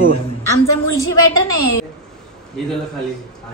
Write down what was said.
आमचा मुलशी पॅटर्न आहे. खाली.